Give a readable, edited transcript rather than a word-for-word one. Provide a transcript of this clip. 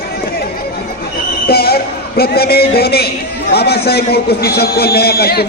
तर प्रथमेश ढोणे, बाबासाहेब मोड कुस्ती संकुल, निळ्या कास्टूम.